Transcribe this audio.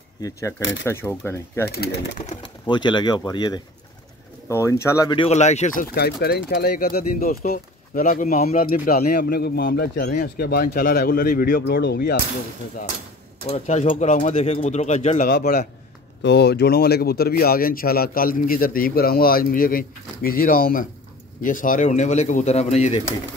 ये चेक करें, इसका शौक करें, क्या चीज़ है ये। वो चला गया ऊपर, ये देख। तो इंशाल्लाह वीडियो को like share subscribe करें। इंशाल्लाह एक आधा दिन दोस्तों ज़रा कोई मामला निपटा लें, अपने कोई मामला चल रहे हैं, उसके बाद इंशाल्लाह रेगुलरली वीडियो अपलोड होगी आप लोगों के साथ और अच्छा शौक कराऊंगा। देखें कबूतरों का जड़ लगा पड़ा है, तो जोड़ों वाले कबूतर भी आ गए। इंशाल्लाह कल दिन की तरतीब कराऊंगा, आज मुझे कहीं बिजी रहा हूँ मैं। ये सारे उड़ने वाले कबूतर हैं अपने, ये देखें।